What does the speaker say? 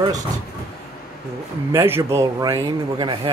First measurable rain we're going to